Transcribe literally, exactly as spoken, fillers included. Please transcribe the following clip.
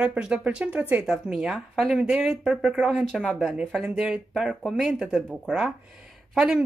Për çdo pëlqim të recetave të mia, faleminderit për përkrahjen që ma bëni, faleminderit për komentet e bukura. Faleminderit.